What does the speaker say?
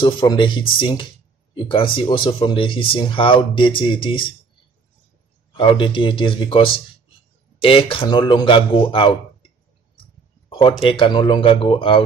So from the heatsink, you can see also from the heatsink how dirty it is, how dirty it is, because air can no longer go out. Hot air can no longer go out.